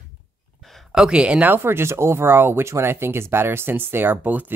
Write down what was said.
Okay, and now for just overall which one I think is better, since they are both the